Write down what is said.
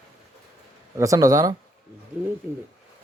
രസമുണ്ടോ സാധനം? ഇത്.